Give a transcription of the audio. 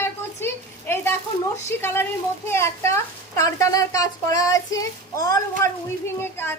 করছি। এই দেখো, নস্যি কালারের মধ্যে একটা কারদানার কাজ করা আছে, all over weaving এ।